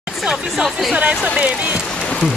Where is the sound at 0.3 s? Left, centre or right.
Centre.